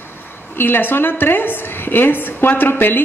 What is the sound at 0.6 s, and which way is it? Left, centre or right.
Speech, left.